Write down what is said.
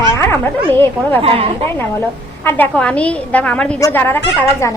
আর আমরা তো মেয়ে, কোনো ব্যাপার নেই, তাই না বলো? আর দেখো, আমার ভিডিও যারা দেখে তারা জানে।